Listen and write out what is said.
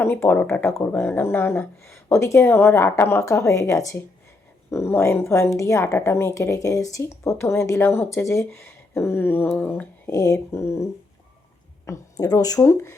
আমি পরোটাটা করবো। আমি বললাম না না, ওদিকে আমার আটা মাখা হয়ে গেছে, ময়েম ফয়েম দিয়ে আটাটা মেখে রেখে এসেছি। প্রথমে দিলাম হচ্ছে যে রসুন।